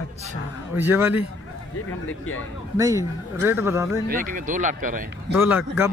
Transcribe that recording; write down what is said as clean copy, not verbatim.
अच्छा, और ये वाली? ये भी हम लेके आए हैं। नहीं, रेट बता दो इनका। एक 2 लाख कर रहे हैं। 2 लाख।